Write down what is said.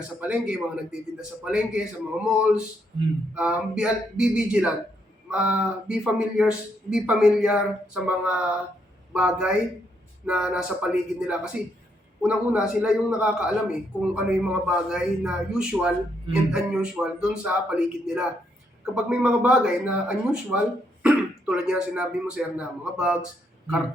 Sa palengke, mga nagtitinda sa palengke, sa mga malls, be vigilant. Be familiar sa mga bagay na nasa paligid nila kasi unang-una sila yung nakakaalam eh kung ano yung mga bagay na usual and unusual doon sa paligid nila. Kapag may mga bagay na unusual, tulad nga sinabi mo, sir, na mga bags,